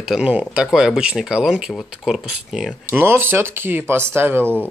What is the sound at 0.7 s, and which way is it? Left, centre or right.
Speech, centre.